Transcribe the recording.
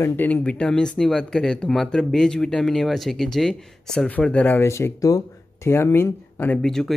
Containing વિટામિન્સની વાત કરીએ તો માત્ર બે જ વિટામિન એવા છે કે જે સલ્ફર ધરાવે છે. એક તો થિયામિન અને બીજું કયું?